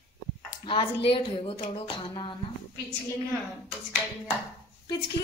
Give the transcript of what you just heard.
आज लेट होएगो थोड़ो खाना आना। पिचकियाँ पिचकारियाँ। पिचकी।